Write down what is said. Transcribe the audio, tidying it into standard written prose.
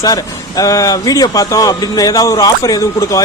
Sir, video பார்த்தோம் அப்படின்னு ஏதாவது ஒரு ஆஃபர் எதுவும் கொடுக்க.